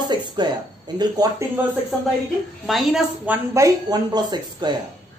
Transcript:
X square. എങ്കിൽ coat inverse X എന്തായിരിക്കും? Minus 1 by 1 plus x square.